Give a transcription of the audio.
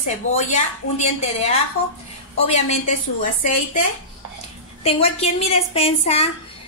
Cebolla, un diente de ajo, obviamente su aceite. Tengo aquí en mi despensa.